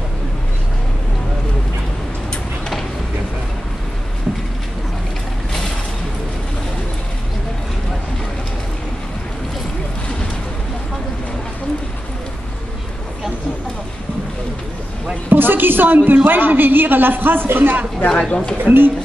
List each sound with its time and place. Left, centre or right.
15.2 s a sound: right
16.3 s a man's voice: right
18.3 s speech: left
18.6 s a man's voice: right